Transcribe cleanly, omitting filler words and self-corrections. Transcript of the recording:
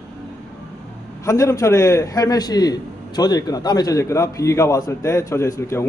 한여름철에 헬멧이 젖어 있거나 땀에 젖어 있거나 비가 왔을 때 젖어 있을 경우.